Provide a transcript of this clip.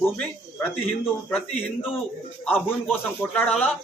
భూమి ప్రతి హిందూ ఆ భూమి కోసం కొట్లాడాలా.